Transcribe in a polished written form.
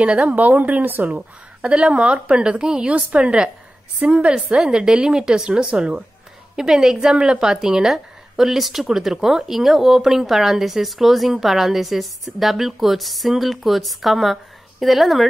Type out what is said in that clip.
தான் பவுண்டரின்னு சொல்லுவோம். அதெல்லாம் மார்க் பண்ணுறதுக்கு யூஸ் பண்ணுற சிம்பிள்ஸை இந்த டெலிமிட்டர்ஸ்னு சொல்லுவோம். இப்போ இந்த எக்ஸாம்பிளில் பார்த்தீங்கன்னா ஒரு லிஸ்ட் கொடுத்துருக்கோம். இங்கே opening parenthesis, closing parenthesis, double quotes, single quotes, comma, இதெல்லாம் நம்மளோட.